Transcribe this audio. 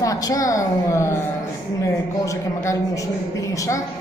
Faccia alcune cose che magari uno solo pensa.